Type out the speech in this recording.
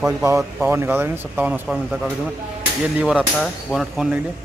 Power निकालेंगे, 57 horse power मिलता है कागज में। ये लीवर आता है बोनट खोलने के लिए।